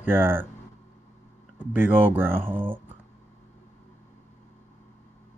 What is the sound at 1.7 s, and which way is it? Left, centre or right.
Speech, centre.